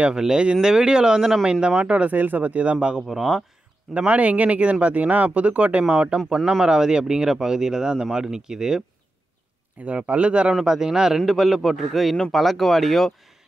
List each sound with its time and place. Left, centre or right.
0.1 s speech: centre
1.9 s speech: right
2.1 s speech: right
3.1 s speech: centre
3.9 s speech: right
6.6 s speech: centre
9.8 s speech: right
10.6 s speech: centre